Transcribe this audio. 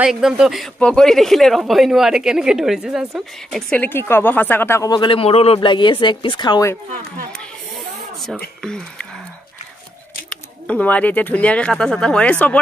একদম তো বগৰী দেখিলে ৰ'বই নোৱাৰে, কেনেকে ধৰিছে চাচোন। একচুৱেলি কি ক'ব, সঁচা কথা ক'ব গ'লে মোৰো লোভ লাগি আছে, এক পিচ খাওঁৱে। নোৱাৰি এতিয়া ধুনীয়াকে কাটা চাটা হোৱাই চবৰ।